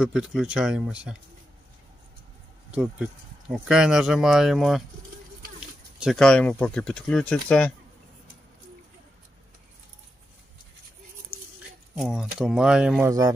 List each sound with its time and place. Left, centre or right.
0.0 s speech: centre
2.7 s speech: centre
5.9 s speech: centre
12.0 s speech: centre